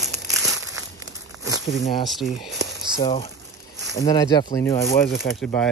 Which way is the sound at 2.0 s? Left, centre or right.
Centre.